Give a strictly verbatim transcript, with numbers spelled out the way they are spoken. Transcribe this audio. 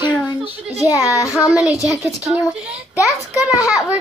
Challenge. Yeah, how many jackets can you wear? That's gonna have, we're